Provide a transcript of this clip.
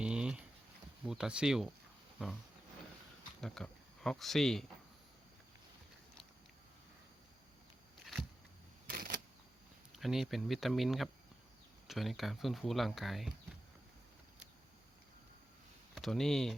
มี บูตาซิลเนาะ แล้วก็ออกซี่ อันนี้เป็นวิตามินครับ ช่วยในการฟื้นฟูร่างกาย ตัวนี้